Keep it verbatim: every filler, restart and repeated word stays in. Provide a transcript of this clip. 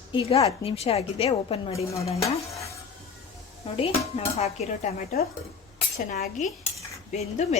ಈಗ ಹತ್ತು ನಿಮಿಷ ಆಗಿದೆ, ಓಪನ್ ಮಾಡಿ ನೋಡೋಣ. ನೋಡಿ, ನಾವು ಹಾಕಿರೋ ಟೊಮೆಟೊ ಚೆನ್ನಾಗಿ ಬೆಂದು.